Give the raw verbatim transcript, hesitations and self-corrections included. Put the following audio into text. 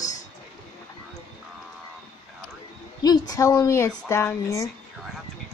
You telling me it's down here?